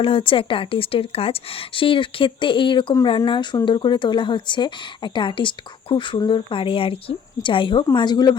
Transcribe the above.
হচ্ছে একটা আর্টিস্টের কাজ। সেই ক্ষেত্রে এইরকম রান্না সুন্দর করে তোলা হচ্ছে, একটা আর্টিস্ট খুব সুন্দর পারে আর কি। যাই হোক, মাছগুলো।